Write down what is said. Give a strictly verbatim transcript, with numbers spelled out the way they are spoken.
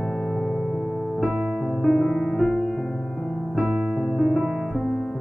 (no speech)